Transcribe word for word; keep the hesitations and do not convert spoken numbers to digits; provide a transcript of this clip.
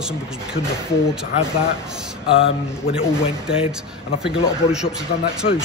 because we couldn't afford to have that um, when it all went dead. And I think a lot of body shops have done that too.